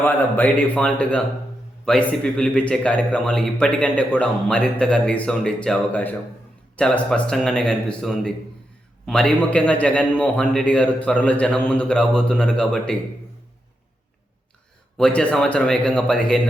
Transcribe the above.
తర్వాత బై డిఫాల్ట్గా వైసీపీ పిలిపించే కార్యక్రమాలు ఇప్పటికంటే కూడా మరింతగా రీసౌండ్ ఇచ్చే అవకాశం చాలా స్పష్టంగానే కనిపిస్తుంది. మరీ ముఖ్యంగా జగన్మోహన్ రెడ్డి గారు త్వరలో జనం ముందుకు రాబోతున్నారు కాబట్టి వచ్చే సంవత్సరం ఏకంగా 15